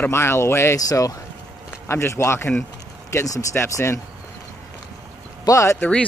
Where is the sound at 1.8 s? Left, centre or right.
Left.